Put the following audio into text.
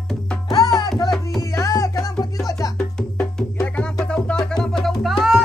ए खलकरी, ए कदम पर की बच्चा ये कदम पर उतार, कदम पर उतार।